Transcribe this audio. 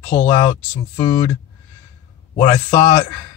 Pull out some food. What I thought.